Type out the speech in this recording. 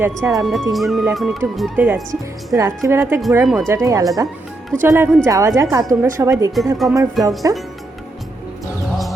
যাচ্ছে, আর আমরা তিনজন মিলে এখন একটু ঘুরতে যাচ্ছি। তো রাত্রিবেলাতে ঘোরার মজাটাই আলাদা। তো চলো এখন যাওয়া যাক, আর তোমরা সবাই দেখতে থাকো আমার ভ্লগটা।